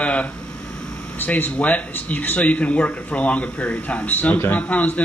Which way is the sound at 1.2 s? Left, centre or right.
Left.